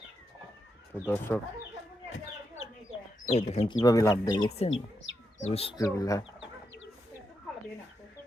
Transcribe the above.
তো দর্শক, এই দেখেন কিভাবে লাভ দেয়, দেখছেন দুষ্টুগুলা।